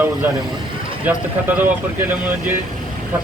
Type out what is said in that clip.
ऊस झाल्यामुळे जास्त खताचा वापर केल्यामुळे जे खत.